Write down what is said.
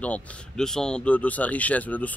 De sa richesse, de son